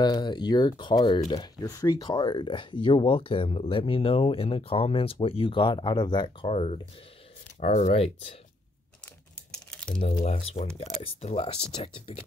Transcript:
Your card, your free card. You're welcome. Let me know in the comments what you got out of that card. All right. And the last one, guys, the last Detective Pikachu.